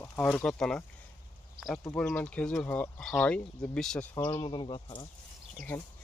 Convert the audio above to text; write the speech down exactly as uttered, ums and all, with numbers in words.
হওয়ার কথা না, এত পরিমাণ খেজুর হয় যে বিশ্বাস হওয়ার মতন কথা না। দেখেন।